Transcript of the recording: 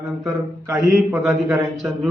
त्यानंतर काही पदाधिकाऱ्यांच्या.